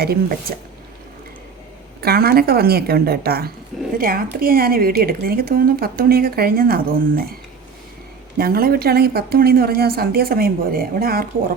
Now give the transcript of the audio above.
കരിമ്പച്ച കാണാനൊക്കെ ഭംഗിയൊക്കെ ഉണ്ട് കേട്ടാ. ഇത് രാത്രിയാണ് ഞാൻ വീഡിയോ എടുക്കുന്നത്. എനിക്ക് തോന്നുന്നു 10 മണിയൊക്കെ കഴിഞ്ഞെന്നാണ് തോന്നുന്നത്. ഞങ്ങളെ വീട്ടിലാണെങ്കിൽ 10 മണിയെന്ന് പറഞ്ഞാൽ സന്ധ്യാസമയം പോലെ. ഇവിടെ ആർക്കും.